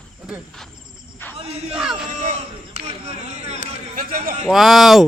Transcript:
Wow.